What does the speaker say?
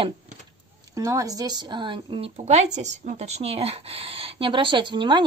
Но здесь не пугайтесь, ну, точнее, не обращайте внимания.